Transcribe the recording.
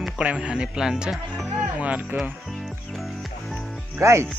कडाइमा खाने प्लान छ उहाँहरूको। गाइस।